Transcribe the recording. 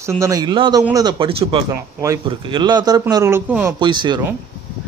சிந்தனை இல்லாதவங்களும் இதை படித்து பார்க்கலாம், வாய்ப்பு இருக்குது. எல்லா தரப்பினர்களுக்கும் போய் சேரும்.